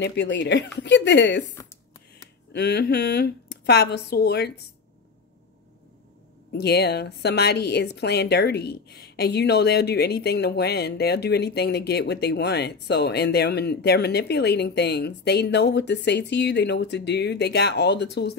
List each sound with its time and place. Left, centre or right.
0.0 s a woman's voice: left
2.5 s a woman's voice: left
6.5 s a woman's voice: left